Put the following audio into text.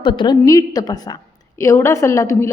पत्र नीट तपासा, एवढा सल्ला तुम्ही.